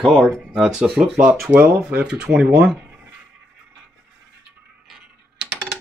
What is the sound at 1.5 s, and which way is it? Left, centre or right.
Speech, right.